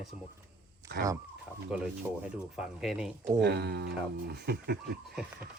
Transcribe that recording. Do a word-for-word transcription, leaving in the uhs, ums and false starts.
สมุด ครับ ครับ ก็เลยโชว์ให้ดูฟังแค่นี้ โอ้ ครับ